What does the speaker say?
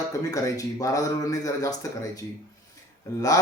कमी करायची, 12,000 जरा जास्त करायची. लाल.